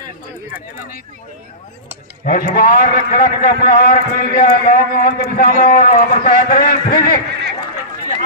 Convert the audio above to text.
इस बार कड़क का प्रहार खेल गया लॉन्ग ऑन की दिशा में और वहां पर बेहतरीन फील्डिंग।